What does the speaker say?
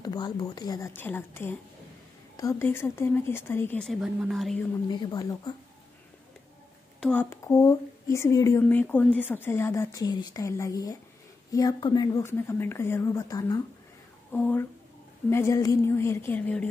तो बाल बहुत ही ज़्यादा अच्छे लगते हैं। तो आप देख सकते हैं मैं किस तरीके से बन बना रही हूँ मम्मी के बालों का। तो आपको इस वीडियो में कौन सी सबसे ज़्यादा अच्छी हेयर स्टाइल लगी है ये आप कमेंट बॉक्स में कमेंट कर ज़रूर बताना। और मैं जल्द ही new hair care video.